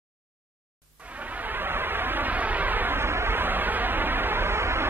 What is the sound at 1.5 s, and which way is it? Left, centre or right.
Music, right.